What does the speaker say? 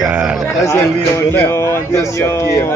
Mas é lindo, né? Isso aqui é.